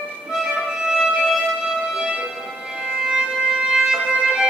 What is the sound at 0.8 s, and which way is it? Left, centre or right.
Music, centre.